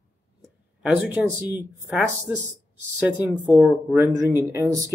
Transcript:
As you can see, fastest setting for rendering in Enscape.